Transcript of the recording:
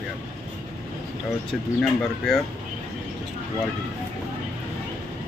এটা হচ্ছে 2 number pair, quality.